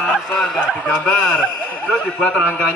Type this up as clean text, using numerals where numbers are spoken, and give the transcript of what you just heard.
Masa nggak digambar, terus dibuat rangkanya.